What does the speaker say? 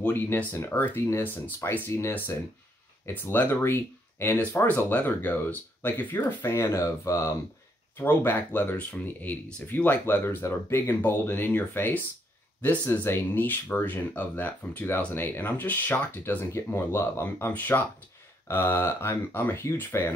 Woodiness and earthiness and spiciness, and it's leathery. And as far as the leather goes, like if you're a fan of throwback leathers from the 80s, if you like leathers that are big and bold and in your face, this is a niche version of that from 2008. And I'm just shocked it doesn't get more love. I'm shocked. I'm a huge fan.